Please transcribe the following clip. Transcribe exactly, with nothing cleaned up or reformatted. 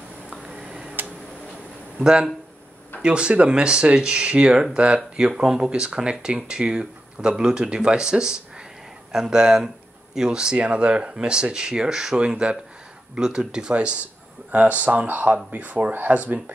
Then you'll see the message here that your Chromebook is connecting to the Bluetooth devices, and then you'll see another message here showing that Bluetooth device uh, SoundHut B four has been